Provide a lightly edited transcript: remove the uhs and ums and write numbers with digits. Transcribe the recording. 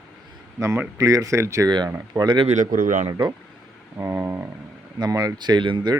നമ്മൾ clear sale ചെയ്യുകയാണ്. വളരെ വിലക്കുറവിലാണ് കേട്ടോ നമ്മൾ ചെയ്യുന്നത്.